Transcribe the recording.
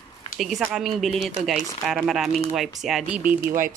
Tig-isa kaming bili nito guys para maraming wipes si Adi, baby wipes.